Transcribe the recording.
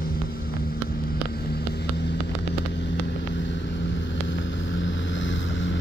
(no speech)